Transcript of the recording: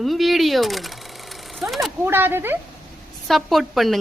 வீடியோவும். சொல்லக்கூடாதது. சப்போர்ட் பண்ணுங்க.